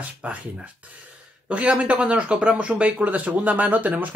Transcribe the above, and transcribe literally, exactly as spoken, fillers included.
Páginas. Lógicamente, cuando nos compramos un vehículo de segunda mano tenemos que